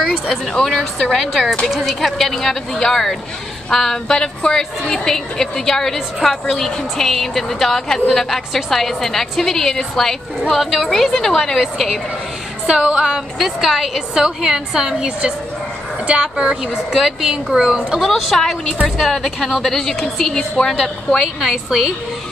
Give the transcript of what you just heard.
First as an owner surrender because he kept getting out of the yard. But of course, we think if the yard is properly contained and the dog has enough exercise and activity in his life, he'll have no reason to want to escape. So this guy is so handsome. He's just dapper. He was good being groomed. A little shy when he first got out of the kennel, but as you can see, he's formed up quite nicely.